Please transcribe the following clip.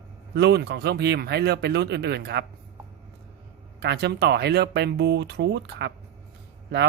รุ่นของเครื่องพิมพ์ให้เลือกเป็นรุ่นอื่นๆครับ การเชื่อมต่อให้เลือกเป็นบลูทูธครับ แล้ว